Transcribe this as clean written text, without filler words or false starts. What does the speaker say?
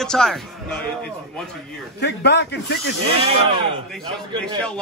Tired. No, it's once a year. Kick back and kick his Yeah. They sell.